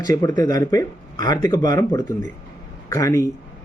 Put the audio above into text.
చేపడితే దానిపై ఆర్థిక భారం పడుతుంది. కానీ